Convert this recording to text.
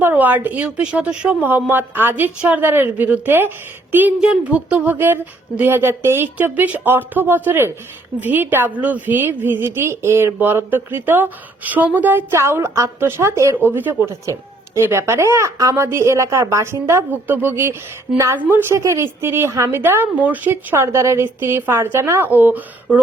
Word UP সদস্য মোহাম্মদ আজিজ সর্দারের বিরুদ্ধে তিনজন ভুক্তভোগের 2023-24 অর্থ বছরের ভিডব্লিউভি ভিজিডি এর বরাদ্দকৃত সমুদায় চাউল আত্মসাৎ এর অভিযোগ উঠেছে। এ ব্যাপারে আমাদি এলাকার বাসিন্দা ভুক্তভোগী নাজমুল শেখের স্ত্রী হামিদা, মুর্শিদ সর্দারের স্ত্রী ফারজানা ও।